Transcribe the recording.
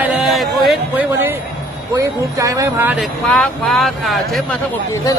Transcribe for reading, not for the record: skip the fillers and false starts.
เลยโกอิทวันนี้โกอิทภูมิใจไหมพาเด็กคว้า แชมป์มาทั้งหมดกี่เส้น?